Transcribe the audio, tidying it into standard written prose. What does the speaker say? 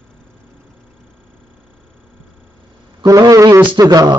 Glory is to God.